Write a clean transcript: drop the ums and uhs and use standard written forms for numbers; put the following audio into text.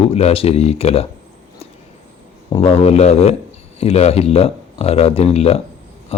ലാ ശരീക ലഹ്. അള്ളാഹു അല്ലാതെ ഇലാഹില്ല, ആരാധ്യനില്ല.